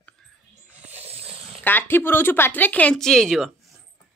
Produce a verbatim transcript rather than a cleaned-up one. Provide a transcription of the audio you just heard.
କାଠି ପୁରଉଛୁ ପାଟିରେ, ଖେଞ୍ଚି ହେଇଯିବ।